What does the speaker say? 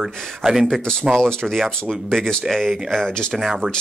I didn't pick the smallest or the absolute biggest egg, just an average.